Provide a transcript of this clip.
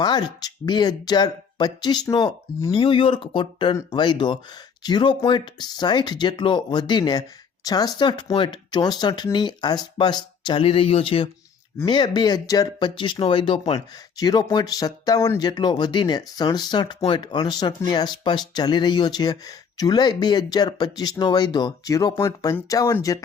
March 2025નો New York cotton વાયદો 0.60 જેટલો વધીને 66.64ની આસપાસ ચાલી રહ્યો છે. મે 2025નો વાયદો પણ 0.57 જેટલો વધીને 67.68ની આસપાસ ચાલી રહ્યો છે. જુલાઈ 2025નો વાયદો 0.55 જેટલો.